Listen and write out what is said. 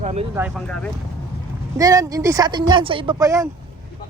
Kami doon, dahil pang gamit. Hindi sa atin yan, sa iba pa yan.